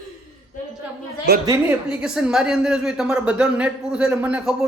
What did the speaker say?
બધીની application મારી અંદર જ હોય. તમારા બધાનું નેટ પૂરું થાય એટલે મને ખબર.